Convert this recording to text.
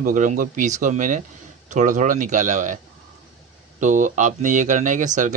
Buckram को piece को मैंने थोड़ा थोड़ा निकाला हुआ है। तो आपने ये करना है कि सर्कल।